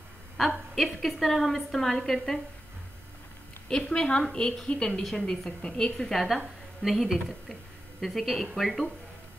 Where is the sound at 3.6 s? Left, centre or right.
Centre.